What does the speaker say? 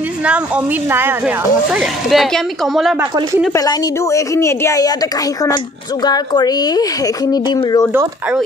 নিচিনা অমিত নাই মানে আৰু সঁচাকে। বাকী আমি কমলাৰ বাকলিখিনিও পেলাই নিদিওঁ। এইখিনি এতিয়া ইয়াতে কাঁহীখনত যোগাৰ কৰি সেইখিনি দিম ৰ'দত আৰু।